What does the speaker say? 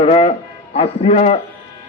আসিয়া।